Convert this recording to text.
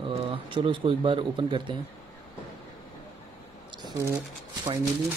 चलो इसको एक बार ओपन करते हैं। So finally.